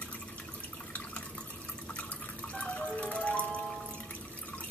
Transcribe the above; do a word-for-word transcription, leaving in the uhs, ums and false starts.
(no speech)